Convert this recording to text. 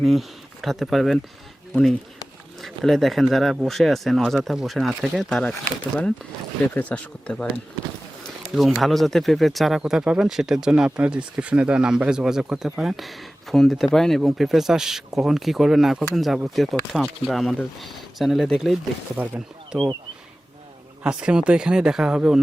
উঠাতে পারবেন উনি। তাহলে দেখেন, যারা বসে আছেন অযথা বসে না থেকে তারা কী করতে পারেন, পেঁপে চাষ করতে পারেন। এবং ভালো জাতের পেঁপের চারা কোথায় পাবেন সেটার জন্য আপনারা ডিসক্রিপশনে দেওয়া নাম্বারে যোগাযোগ করতে পারেন, ফোন দিতে পারেন। এবং পেঁপে চাষ কখন কী করবেন না করবেন যাবতীয় তথ্য আপনারা আমাদের চ্যানেলে দেখলেই দেখতে পারবেন। তো আজকের মতো এখানেই দেখা হবে অন্য।